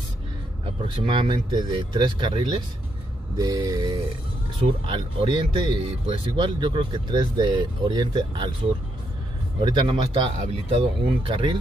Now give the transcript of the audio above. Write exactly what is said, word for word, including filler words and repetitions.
Aproximadamente de tres carriles de sur al oriente y pues igual yo creo que tres de oriente al sur. Ahorita nada más está habilitado un carril.